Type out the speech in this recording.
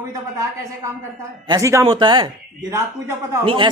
भी तो पता है कैसे काम करता है। ऐसी काम होता है। आपको तो पता नहीं।